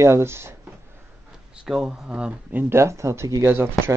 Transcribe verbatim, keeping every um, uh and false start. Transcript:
Yeah, let's, let's go um, in depth. I'll take you guys off the treadmill.